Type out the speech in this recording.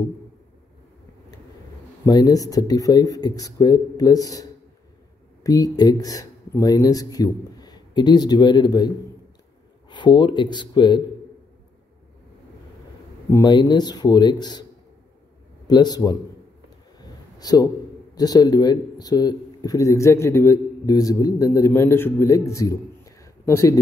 Minus 35x square plus px minus q. It is divided by 4x square minus 4x plus 1. So just I will divide. So if it is exactly divisible, then the remainder should be like 0. Now see,